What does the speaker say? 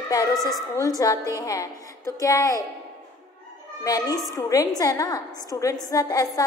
पैरों से स्कूल जाते हैं। तो क्या है, मैनी स्टूडेंट्स है ना, स्टूडेंट्स के साथ ऐसा।